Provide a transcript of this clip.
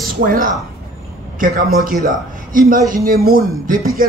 Swen-la kè ka manké la. Imajiné moun, dépi kè